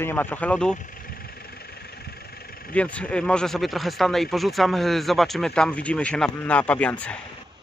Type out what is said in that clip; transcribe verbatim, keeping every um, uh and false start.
Nie ma trochę lodu. Więc może sobie trochę stanę i porzucam. Zobaczymy tam, widzimy się na, na Pabiance.